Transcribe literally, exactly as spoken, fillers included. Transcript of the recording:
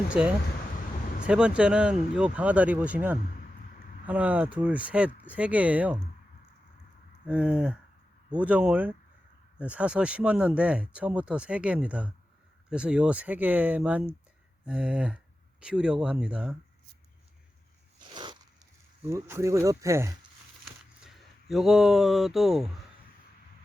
번째, 세 번째는 요 방아다리 보시면 하나, 둘, 셋, 세 개예요. 에, 모종을 사서 심었는데 처음부터 세 개입니다. 그래서 요 세 개만 에, 키우려고 합니다. 그리고 옆에 요거도.